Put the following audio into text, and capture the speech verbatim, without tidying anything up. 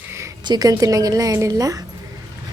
Chicken ತಿನ್ನೋಂಗಿಲ್ಲ, ಏನಿಲ್ಲ.